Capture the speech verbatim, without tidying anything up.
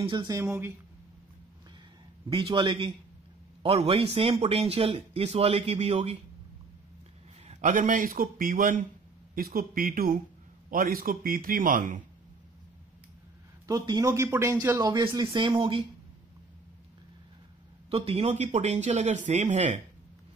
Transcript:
Same होगी बीच वाले की, और वही सेम पोटेंशियल इस वाले की भी होगी। अगर मैं इसको P one, इसको P to और इसको P three मान लूं तो तीनों की potential obviously same होगी। तो तीनों की पोटेंशियल अगर सेम है।